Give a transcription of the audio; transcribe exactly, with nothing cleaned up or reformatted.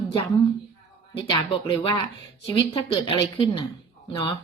ย้ำ ยายจ๋าบอกเลยว่าชีวิตถ้าเกิดอะไรขึ้นน่ะ เนาะ